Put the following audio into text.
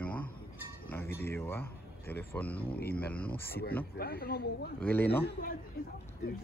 Nan videyo a, telefòn nou, email nou, sit nou. Rele nou.